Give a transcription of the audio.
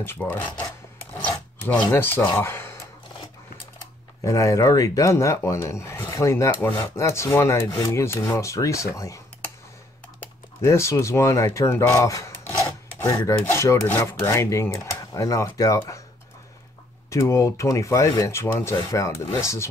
Bar was on this saw, and I had already done that one and cleaned that one up. That's the one I had been using most recently. This was one I turned off. Figured I showed enough grinding, and I knocked out two old 25-inch ones I found, and this is